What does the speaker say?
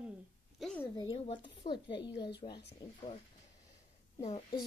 This is a video about the flip that you guys were asking for. Now, this